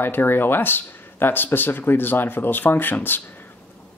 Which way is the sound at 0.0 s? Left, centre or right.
Left.